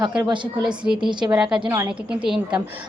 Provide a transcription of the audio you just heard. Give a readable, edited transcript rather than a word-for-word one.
শখের বসে খুলে স্মৃতি হিসেবে রাখার জন্য অনেকে কিন্তু ইনকাম।